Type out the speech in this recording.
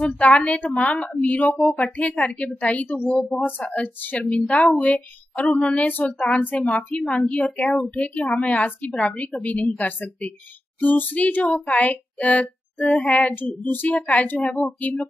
सुल्तान ने तमाम अमीरों को इकट्ठे करके बताई तो वो बहुत शर्मिंदा हुए और उन्होंने सुल्तान से माफ़ी मांगी और कह उठे कि हम अयाज की बराबरी कभी नहीं कर सकते। दूसरी जो हकायत है, दूसरी हकायत जो है वो हकीम।